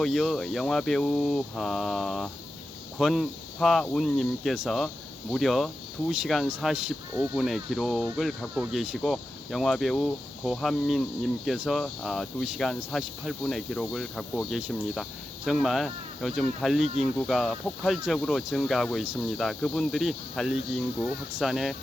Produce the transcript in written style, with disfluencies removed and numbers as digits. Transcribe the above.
영화배우 권화운님께서 무려 2시간 45분의 기록을 갖고 계시고 영화배우 고한민님께서 2시간 48분의 기록을 갖고 계십니다. 정말 요즘 달리기 인구가 폭발적으로 증가하고 있습니다. 그분들이 달리기 인구 확산에